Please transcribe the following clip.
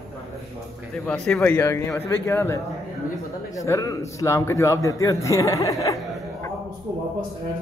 अरे वासिफ भाई आ गए हैं। वासिफ भाई, क्या हाल है? मुझे पता लगा। सर, सलाम का जवाब देते होते हैं। आप उसको वापस।